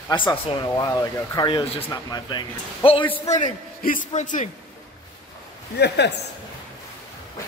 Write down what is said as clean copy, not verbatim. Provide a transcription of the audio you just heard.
I stopped swimming a while ago. Cardio is just not my thing. Oh, he's sprinting! He's sprinting! Yes!